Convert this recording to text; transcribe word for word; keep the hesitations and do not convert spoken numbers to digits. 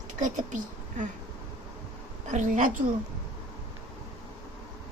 Ke tepi. Ha. Baru laju.